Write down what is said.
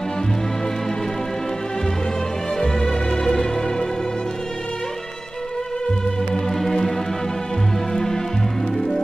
(no speech)